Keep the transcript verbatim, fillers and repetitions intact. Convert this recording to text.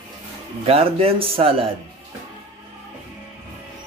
Garden salad.